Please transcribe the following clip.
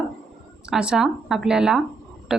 असा आपल्याला.